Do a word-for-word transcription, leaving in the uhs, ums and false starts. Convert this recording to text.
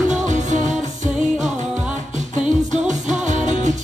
Knows how to say alright things, knows how to get.